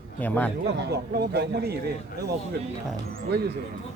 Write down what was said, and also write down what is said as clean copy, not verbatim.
แม่ม่าน เรามาบอกมื้อนี้เด้เออว่าเพื่อน ใช่ ไว้อยู่สิ